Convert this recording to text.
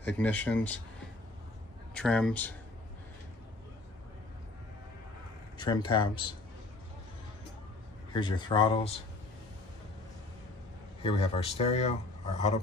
Ignitions, trims, trim tabs. Here's your throttles. Here we have our stereo, our auto.